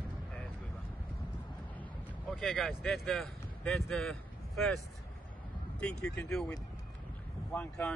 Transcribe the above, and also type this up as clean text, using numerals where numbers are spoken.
That's good one. Okay guys, that's the first thing you can do with one.